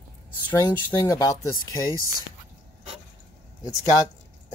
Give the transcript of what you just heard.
Strange thing about this case, it's got